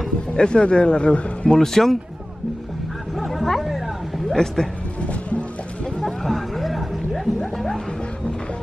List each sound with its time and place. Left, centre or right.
0.3 s a man's voice: left
1.5 s speech: centre
3.2 s a sound: centre
4.6 s speech: centre
5.0 s music: left
6.2 s hubbub: centre
7.3 s music: centre